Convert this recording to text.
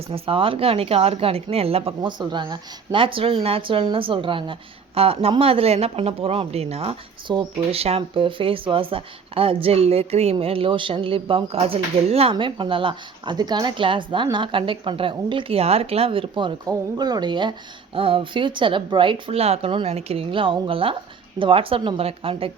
Business organic ஆர்கானிக்னு எல்லா பக்கமும் சொல்கிறாங்க, நேச்சுரல் நேச்சுரல்னு சொல்கிறாங்க. நம்ம அதில் என்ன பண்ண போகிறோம் அப்படின்னா, soap, shampoo, face wash, gel, cream, lotion, lip balm, kajal எல்லாமே பண்ணலாம். அதுக்கான கிளாஸ் தான் நான் கண்டக்ட் பண்ணுறேன். உங்களுக்கு யாருக்கெல்லாம் விருப்பம் இருக்கோ, உங்களுடைய ஃப்யூச்சரை பிரைட்ஃபுல்லாக ஆக்கணும்னு நினைக்கிறீங்களோ, அவங்கெல்லாம் இந்த வாட்ஸ்அப் நம்பரை கான்டாக்ட்.